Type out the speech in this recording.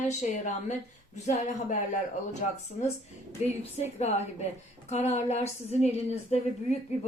Her şeye rağmen güzel haberler alacaksınız ve yüksek rahibe, kararlar sizin elinizde ve büyük bir